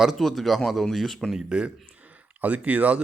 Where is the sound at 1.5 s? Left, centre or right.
Right.